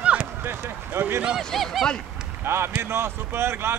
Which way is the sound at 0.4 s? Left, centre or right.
Right.